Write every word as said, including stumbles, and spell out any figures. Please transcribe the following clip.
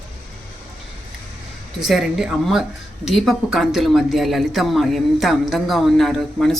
చూసారండి, అమ్మ దీపపు కాంతుల మధ్య లలితమ్మ ఎంత అందంగా ఉన్నారో. మనసు.